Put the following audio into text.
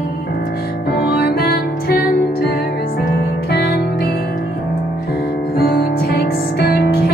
Warm and tender as he can be, who takes good care.